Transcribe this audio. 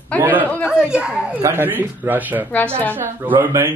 Okay, we all got something different. Country? Russia. Russia. Romania.